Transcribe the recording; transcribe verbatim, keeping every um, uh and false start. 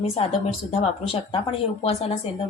तुम्ही साधं मीठसुद्धा वापरू शकता, पण हे उपवासाला सेंधव.